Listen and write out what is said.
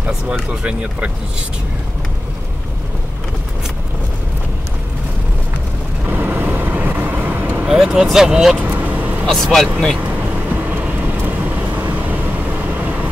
Асфальта уже нет практически. А это вот завод асфальтный.